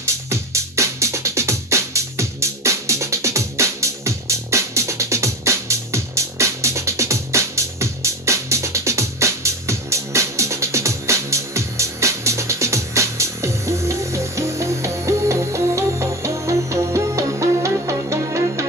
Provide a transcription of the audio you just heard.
(no speech)